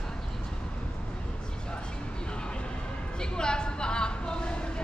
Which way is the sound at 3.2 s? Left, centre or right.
Centre.